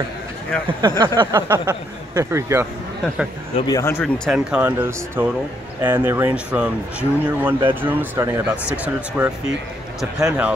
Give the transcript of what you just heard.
Yeah. There we go. There'll be 110 condos total, and they range from junior one bedrooms starting at about 600 square feet to penthouse.